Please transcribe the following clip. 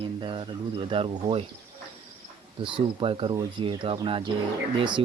અંદર દૂધ વધારવું હોય તો શું ઉપાય કરવો જોઈએ? તો આપણે આજે દેશી.